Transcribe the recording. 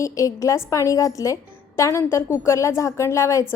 1 glass पाणी घातले. त्यानंतर कुकरला झाकण लावायचं.